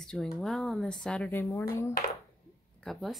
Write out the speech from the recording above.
Doing well on this Saturday morning. God bless.